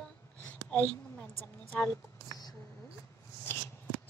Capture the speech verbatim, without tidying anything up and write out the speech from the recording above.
Aležin komenca mnie.